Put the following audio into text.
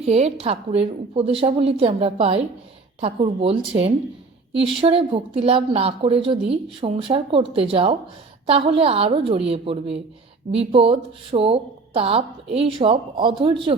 ঠাকুরের উপদেশাবলীতে আমরা পাই, ঠাকুর বলছেন, ঈশ্বরে ভক্তিলাভ না করে যদি সংসার করতে যাও তাহলে আরও জড়িয়ে পড়বে। বিপদ, শোক, তাপ এইসব অধৈর্য।